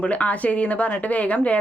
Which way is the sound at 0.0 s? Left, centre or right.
Left.